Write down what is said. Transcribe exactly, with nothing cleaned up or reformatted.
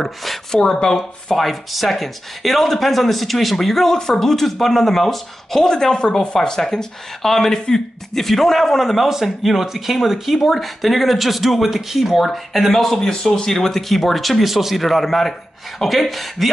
For about five seconds. It all depends on the situation, but you're gonna look for a Bluetooth button on the mouse, hold it down for about five seconds. Um, and if you if you don't have one on the mouse and you know it came with a keyboard, then you're gonna just do it with the keyboard, and the mouse will be associated with the keyboard. It should be associated automatically. Okay. The